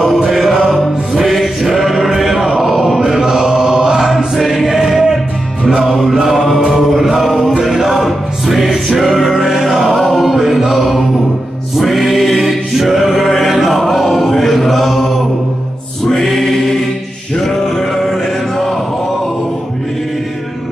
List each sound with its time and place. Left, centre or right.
0.2 s music: centre
1.8 s sheep: centre
3.0 s chant: centre
4.4 s choir: centre
4.7 s music: centre
5.9 s mantra: centre
7.0 s music: centre
12.2 s choir: centre
16.2 s choir: centre
17.4 s music: centre